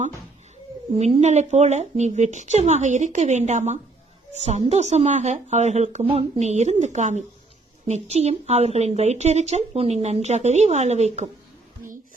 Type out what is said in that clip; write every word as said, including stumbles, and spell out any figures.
மின்னலை போல நீ வெளிச்சமாக இருக்க வேண்டாமா? சந்தோஷமாக அவர்களுக்கு முன் நீ இருந்து காமி. நிச்சயம் அவர்களின் வயிற்றெரிச்சல் உன்னை நன்றாகவே வாழ வைக்கும். நீ.